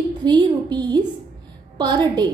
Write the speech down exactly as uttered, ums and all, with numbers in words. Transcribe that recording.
Three rupees per day.